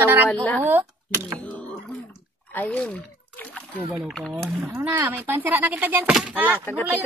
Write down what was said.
Wala. Ayun. Ano na, may pansira na kita dyan sa Ala, kagatin.